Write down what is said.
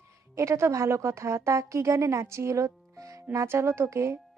এটা তো ভালো কথা। তা কি গানে নাচালো তোকে?